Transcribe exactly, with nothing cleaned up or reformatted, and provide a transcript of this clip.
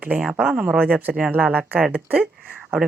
அப்புறம் நம்ம ரோஜா செடி நல்லா அழகாக எடுத்து அப்படியே.